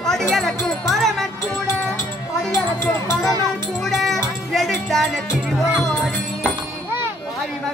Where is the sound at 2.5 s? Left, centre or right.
Left.